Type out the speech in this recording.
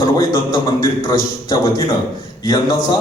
खलवाई दत्त मंदिर ट्रस्टच्या वतीनं यंदाचा.